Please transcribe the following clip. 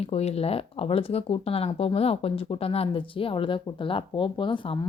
கோயிலில் அவ்வளோத்துக்கா கூட்டம் தான். நாங்கள் போகும்போது கொஞ்சம் கூட்டம் தான் இருந்துச்சு, அவ்வளோதான் கூட்டம் இல்லை. போக போக தான் செம்ம.